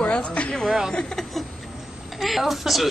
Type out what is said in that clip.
World. Your world.